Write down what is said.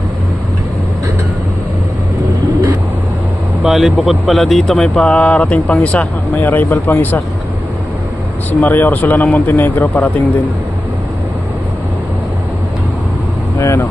Bali bukod pala dito may parating pang isa, may arrival pang isa. Si Maria Ursula ng Montenegro parating din. Ayan o.